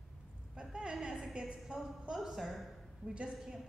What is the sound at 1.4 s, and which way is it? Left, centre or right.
A woman's voice, centre.